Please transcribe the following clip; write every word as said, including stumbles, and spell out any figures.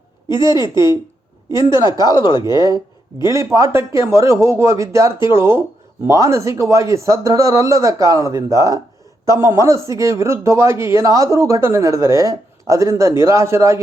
ಇದೇ ರೀತಿ ಇಂದಿನ ಕಾಲದೊಳಗೆ ಗಿಳಿಪಾಠಕ್ಕೆ ಮೊರೆ ಹೋಗುವ ವಿದ್ಯಾರ್ಥಿಗಳು ಮಾನಸಿಕವಾಗಿ ಸದೃಢರಲ್ಲದ ಕಾರಣದಿಂದ ತಮ್ಮ ಮನಸ್ಸಿಗೆ ವಿರುದ್ಧವಾಗಿ ಏನಾದರೂ ಘಟನೆ ನಡೆದರೆ ಅದರಿಂದ ನಿರಾಶರಾಗಿ.